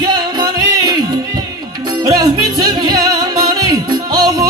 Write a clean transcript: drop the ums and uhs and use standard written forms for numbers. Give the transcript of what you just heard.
Germani, Rahmet Germani.